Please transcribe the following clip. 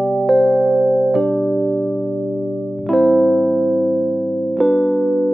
(no speech)